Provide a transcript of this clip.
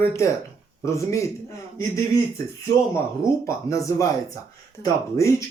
Пріоритету. Розумієте? Да. І дивіться, сьома група називається табличка.